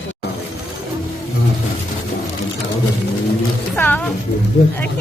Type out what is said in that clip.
ผ้าตักบาตรในเช้าวันนี้ สอง เมื่อ โอเค